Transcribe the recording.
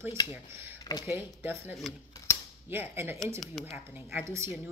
Place here. Okay, definitely. Yeah, and an interview happening. I do see a new